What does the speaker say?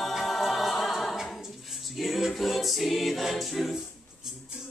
So you could see the truth.